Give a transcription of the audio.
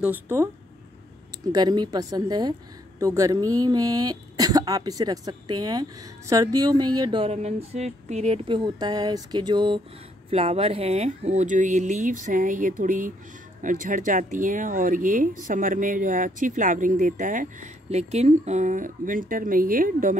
दोस्तों गर्मी पसंद है तो गर्मी में आप इसे रख सकते हैं। सर्दियों में ये डोरमेंसी पीरियड पे होता है। इसके जो फ्लावर हैं, वो जो ये लीव्स हैं, ये थोड़ी झड़ जाती हैं और ये समर में जो है अच्छी फ्लावरिंग देता है, लेकिन विंटर में ये।